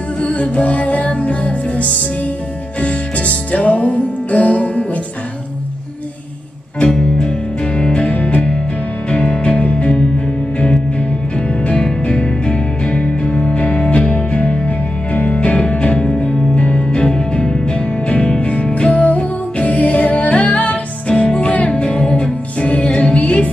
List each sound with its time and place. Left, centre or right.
0.2 s music: left
6.8 s music: left
11.3 s music: left
15.5 s music: left
22.8 s music: left
23.1 s music: left